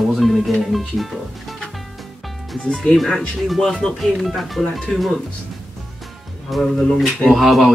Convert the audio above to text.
I wasn't gonna get it any cheaper. Is this game actually worth not paying me back for like 2 months? However the long it's been. Well, how about